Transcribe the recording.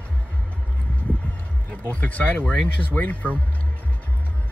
We're both excited. We're anxious waiting for him.